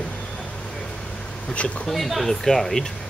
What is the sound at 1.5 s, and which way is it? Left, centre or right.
Speech, left.